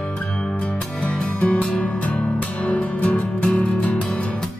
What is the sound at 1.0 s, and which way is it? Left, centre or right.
Music, left.